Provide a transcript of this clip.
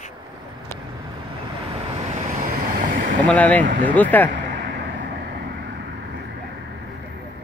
¿Cómo la ven? ¿Les gusta?